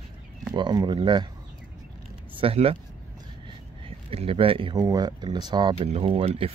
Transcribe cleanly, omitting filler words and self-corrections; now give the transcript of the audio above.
بأمر الله سهلة. اللي باقي هو اللي صعب، اللي هو القفل.